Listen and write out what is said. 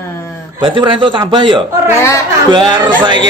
Berarti ora entuk tambah ya? Ora. Bar saiki.